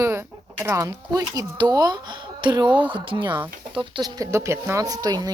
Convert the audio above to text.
Ранку і до 3 дня, тобто до 15.